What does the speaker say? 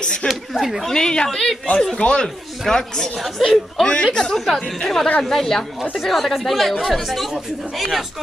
Nii, jah. 3, 2. Oh, lükka tukad kõrva tagant välja. Võta kõrva tagant välja jooksed.